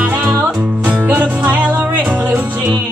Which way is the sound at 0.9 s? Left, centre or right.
Right.